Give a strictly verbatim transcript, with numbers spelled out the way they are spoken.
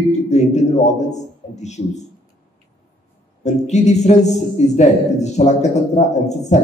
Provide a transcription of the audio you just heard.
The internal organs and tissues. One key difference is that the Shalakyatantra emphasizes